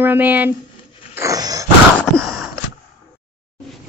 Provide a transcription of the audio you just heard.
Cameraman.